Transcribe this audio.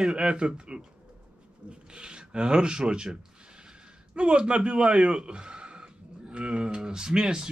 Этот горшочек. Ну вот, набиваю смесью.